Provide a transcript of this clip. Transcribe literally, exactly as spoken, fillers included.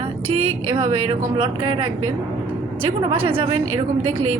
ঠিক এভাবে এরকম লটকায় রাখবেন। যে কোনো বাসায় যাবেন, এরকম দেখলেই।